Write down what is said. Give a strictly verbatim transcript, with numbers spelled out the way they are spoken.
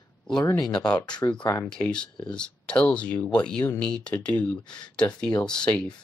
Learning about true crime cases tells you what you need to do to feel safe.